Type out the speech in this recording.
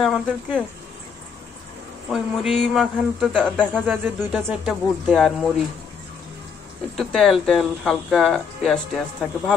আমাদেরকে। ওই মুড়ি মাখান তো দেখা যায় যে দুইটা চারটা বুট দেয় আর মুড়ি, একটু তেল টেল হালকা পেঁয়াজ টেয়াজ থাকে, ভালো।